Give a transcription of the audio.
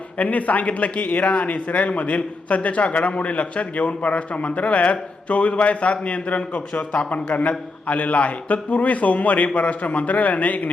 यांनी सांगितलं की इराण आणि इस्रायलमधील सध्याच्या घडामोडी लक्षात घेऊन परराष्ट्र मंत्रालयात 24/7 नियंत्रण कक्ष स्थापन करण्यात आलेला आहे. तत्पूर्वी सोमवारी परराष्ट्र मंत्रालयाने एक